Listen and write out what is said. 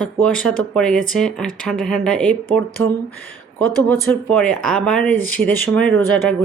কুয়াশা তো পড়ে গেছে আর ঠান্ডা ঠান্ডা। এই প্রথম কত বছর পরে আবার এই শীতের সময় রোজাটা।